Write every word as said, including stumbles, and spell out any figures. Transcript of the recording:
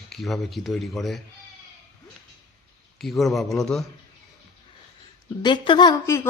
কিভাবে কি তৈরি করে, কি করবা বলো তো? দেখতে থাকো কি।